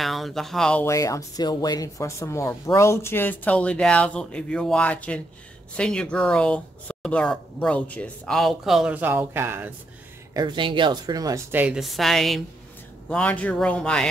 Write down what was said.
The hallway, I'm still waiting for some more brooches. Totally Dazzled, if you're watching, send your girl some brooches. All colors, all kinds. Everything else pretty much stayed the same. Laundry room, I